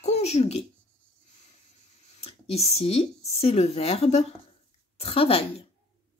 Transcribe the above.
Conjugué. Ici, c'est le verbe travailler.